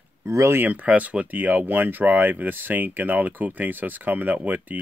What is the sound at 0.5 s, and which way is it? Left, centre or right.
Speech, right.